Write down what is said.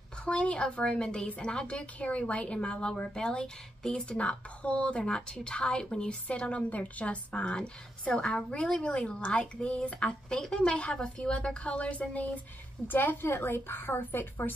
Plenty of room in these, and I do carry weight in my lower belly. These do not pull. They're not too tight. When you sit on them, they're just fine. So I really, really like these. I think they may have a few other colors in these. Definitely perfect for